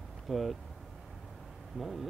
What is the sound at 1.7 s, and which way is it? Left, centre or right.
Speech, centre.